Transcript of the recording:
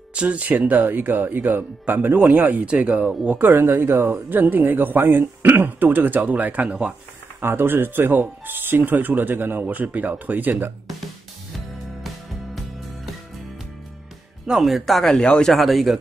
之前的一个版本。如果你要以这个我个人的一个认定的一个还原度这个角度来看的话，都是最后新推出的这个呢，我是比较推荐的。那我们也大概聊一下它的一个。